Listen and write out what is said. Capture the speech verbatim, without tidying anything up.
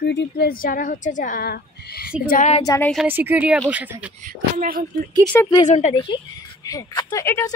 Security place, যারা হচ্ছে যা যারা যারা এখানে সিকিউরিটিরা বসে থাকে। তো আমরা এখন কিডসের প্লে জোনটা দেখি। হ্যাঁ, তো এটা হচ্ছে।